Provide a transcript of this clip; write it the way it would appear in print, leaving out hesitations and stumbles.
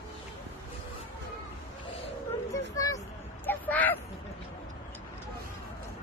Too fast, too fast.